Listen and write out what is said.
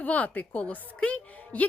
Колоски,